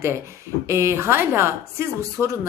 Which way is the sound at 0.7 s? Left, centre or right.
Right.